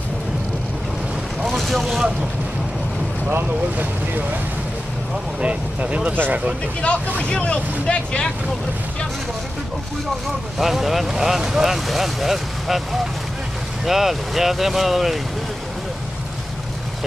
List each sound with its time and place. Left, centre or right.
1.4 s vehicle: centre
3.7 s speech: right
5.4 s speech: right
6.1 s speech: right
7.2 s speech: left
10.6 s speech: centre